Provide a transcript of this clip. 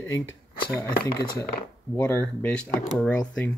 Inked. So I think it's a water-based aquarelle thing.